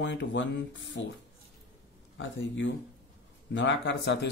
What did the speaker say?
0.14. આ થઈ ગયું નળાકાર સાથે.